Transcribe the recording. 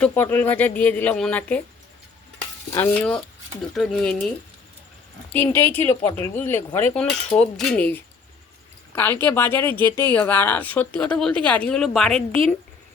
দুটো পটল ভাজা দিয়ে দিলাম ওনাকে, আমিও দুটো নিয়ে নিই। তিনটেই ছিল পটল, বুঝলে, ঘরে কোনো সবজি নেই। কালকে বাজারে যেতেই হবে। আর সত্যি কথা বলতে কি, আজকে হলো বারের দিন।